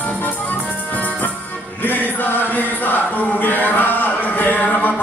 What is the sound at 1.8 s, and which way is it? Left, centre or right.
Chant, left.